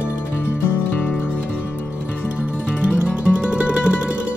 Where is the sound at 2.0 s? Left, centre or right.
Right.